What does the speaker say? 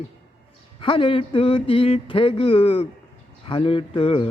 하늘뜻 일태극 하늘뜻.